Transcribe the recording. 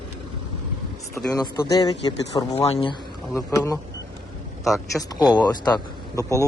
199, є підфарбування, але певно. Так, частково ось так до половини.